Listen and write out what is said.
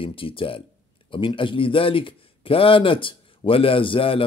الامتثال. ومن أجل ذلك كانت ولا زال.